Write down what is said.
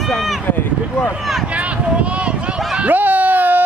Sandy Bay. Good work. Run!